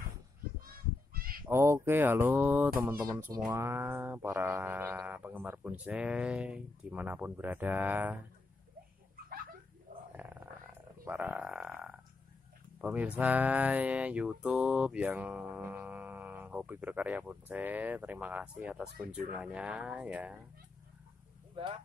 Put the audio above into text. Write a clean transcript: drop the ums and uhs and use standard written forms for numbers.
Oke, halo teman-teman semua, para penggemar bonsai dimanapun berada, ya, para pemirsa YouTube yang hobi berkarya bonsai, terima kasih atas kunjungannya ya.